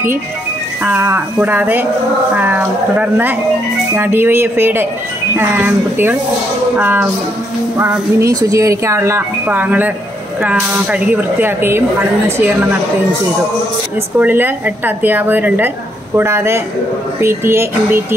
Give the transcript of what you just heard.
കൂടാതെ തുടർന്ന് DYFIയുടെ കുട്ടികൾ ഇനി ശുചീകരിക്കാനുള്ള ഭാഗങ്ങൾ കഴുകി വൃത്തിയാക്കുകയും അണുനശീകരണം നടത്തുകയും ചെയ്തു. ഈ സ്കൂളിൽ 8 അധ്യാപകരുണ്ട്. കൂടാതെ PTA, MPTA.